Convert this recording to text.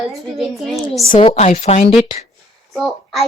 Within range. So I find it. So I